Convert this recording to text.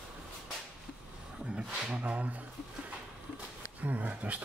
Elektroraum. Das